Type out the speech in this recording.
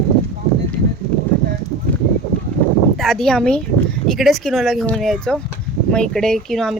आधी आम्ही इकडेच किनोला घेऊन यायचो, मग इकडे किनो आम्ही.